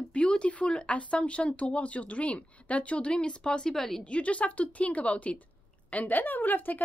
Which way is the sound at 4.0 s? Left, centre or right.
Left.